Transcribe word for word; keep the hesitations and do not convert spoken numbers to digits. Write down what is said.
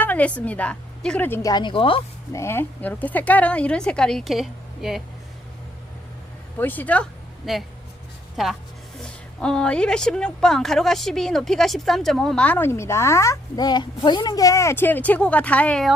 을 냈습니다. 찌그러진 게 아니고, 네, 이렇게 색깔은 이런 색깔이 이렇게, 예, 보이시죠? 네. 자, 어, 이백십육 번 가로가 십이, 높이가 십삼 점 오, 만원입니다. 네, 보이는 게 제, 재고가 다예요.